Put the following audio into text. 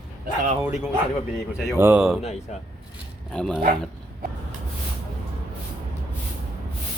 Tapos nakahuli kong isa, di ba, binigay ko sa'yo. Oo. Una, isa. Salamat.